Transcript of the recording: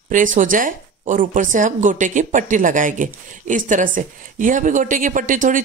Press हो जाए और ऊपर से हम गोटे की पट्टी लगाएंगे इस तरह से। यह भी गोटे की पट्टी थोड़ी